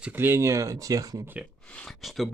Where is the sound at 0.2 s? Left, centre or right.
Right.